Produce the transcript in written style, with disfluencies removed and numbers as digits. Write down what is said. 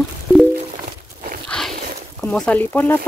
Ay, como salí por la